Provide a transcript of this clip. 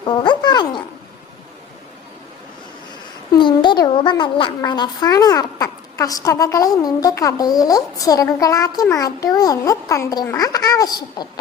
പൂവ് പറഞ്ഞു. നിന്റെ രൂപമല്ല, മനസ്സാണ് അർത്ഥം. കഷ്ടതകളെ നിന്റെ കഥയിലെ ചിറകുകളാക്കി മാറ്റൂ എന്ന് തന്ത്രിമാർ ആവശ്യപ്പെട്ടു.